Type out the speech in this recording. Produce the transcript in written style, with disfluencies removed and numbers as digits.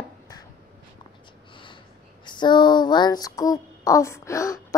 So 1 scoop of.